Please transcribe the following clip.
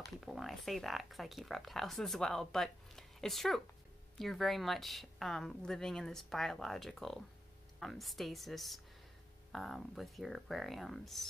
People when I say that, because I keep reptiles as well, but it's true. You're very much living in this biological stasis with your aquariums.